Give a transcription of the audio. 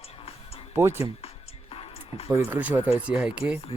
Потім повідкручувати оці гайки.